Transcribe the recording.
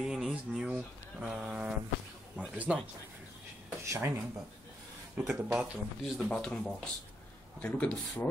Is new. Well, it's not shining, but look at the bathroom. This is the bathroom box. Okay, look at the floor.